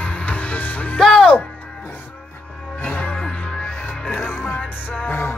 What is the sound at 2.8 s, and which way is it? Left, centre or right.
Music, left.